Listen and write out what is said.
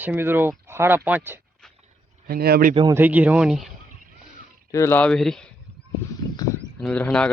છે મિત્રો 5:30 અને આપણી ભેહું થઈ ગઈ રવાની. જોયેલા આવે હરી. અને મિત્રો આગળ.